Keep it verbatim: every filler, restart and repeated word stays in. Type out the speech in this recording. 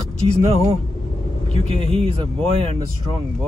चीज़ ना हो, क्योंकि he is a boy and a strong boy.